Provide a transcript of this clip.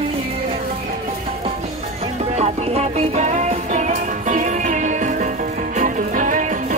Happy, happy birthday to you. Happy birthday.